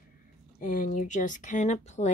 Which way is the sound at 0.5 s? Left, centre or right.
Left.